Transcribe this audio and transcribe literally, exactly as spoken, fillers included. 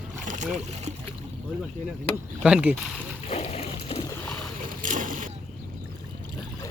কারণ কি?